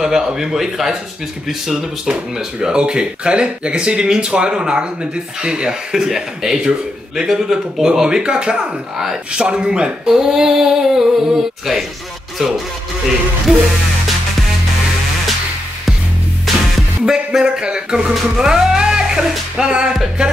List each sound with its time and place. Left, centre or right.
0.0 s speech: centre
17.0 s speech: centre
18.8 s music: centre
19.9 s speech: centre